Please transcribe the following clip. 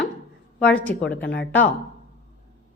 വഴറ്റി കൊടുക്കണം കേട്ടോ.